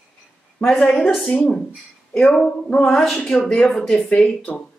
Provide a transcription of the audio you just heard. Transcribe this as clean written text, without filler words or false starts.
Mas ainda assim, eu não acho que eu devo ter feito.